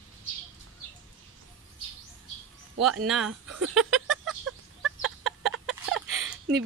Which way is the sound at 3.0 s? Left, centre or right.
Centre.